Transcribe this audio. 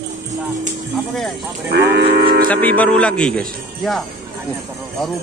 Apa, guys? Sapi baru lagi, guys. Ya. Baru.